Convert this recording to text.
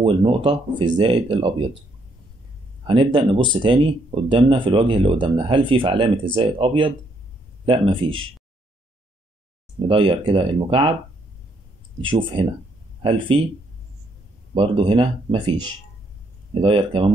أول نقطة في الزائد الأبيض. هنبدأ نبص تاني قدامنا في الوجه اللي قدامنا، هل في علامة الزائد أبيض؟ لا مفيش. ندير كده المكعب نشوف هنا هل في؟ برضو هنا مفيش. ندير كمان.